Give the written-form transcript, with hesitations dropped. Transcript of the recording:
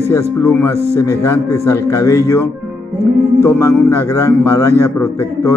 Esas plumas semejantes al cabello toman una gran maraña protectora.